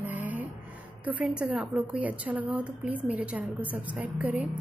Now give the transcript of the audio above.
बनाया है। तो फ्रेंड्स, अगर आप लोग को ये अच्छा लगा हो तो प्लीज़ मेरे चैनल को सब्सक्राइब करें।